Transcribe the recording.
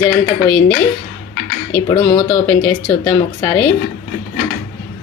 అంతా పోయింది. ఇప్పుడు మూత ఓపెన్ చేసి చూద్దాం ఒకసారి.